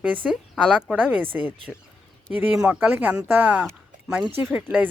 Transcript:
వేసి అలా కూడా వేసేయచ్చు. ఇది మొక్కలకి ఎంత మంచి ఫెర్టిలైజర్.